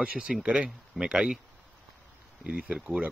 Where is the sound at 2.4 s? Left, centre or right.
Centre.